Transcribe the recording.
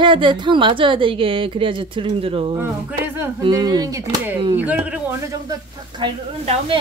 해야 돼. 탁 맞아야 돼 이게. 그래야지 덜 힘들어. 그래서 흔들리는 게 덜해. 이걸 그리고 어느 정도 탁 갈은 다음에.